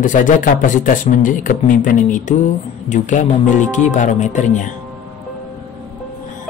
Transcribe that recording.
Tentu saja kapasitas kepemimpinan itu juga memiliki barometernya.